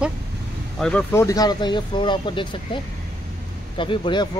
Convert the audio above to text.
और एक बार फ्लोर दिखा रहा था, ये फ्लोर आपको देख सकते हैं, काफ़ी बढ़िया फ्लोर।